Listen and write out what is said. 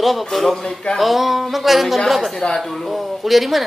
Belum nikah. Oh, emang kelahiran tahun berapa? Istirahat dulu. Oh, kuliah di mana?